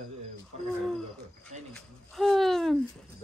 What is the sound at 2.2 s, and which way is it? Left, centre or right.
Speech, centre.